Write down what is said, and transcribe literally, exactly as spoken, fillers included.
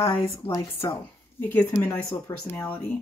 Eyes like so. It gives him a nice little personality.